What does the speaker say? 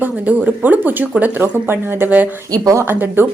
வந்து ஒரு புழு பூச்சி கூட துரோகம் பண்ணாதவ. இப்போ அந்த டூப்.